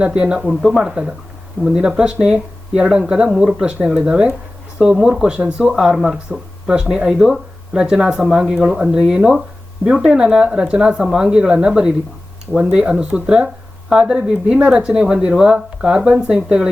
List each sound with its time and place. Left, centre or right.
0.0 s speech: centre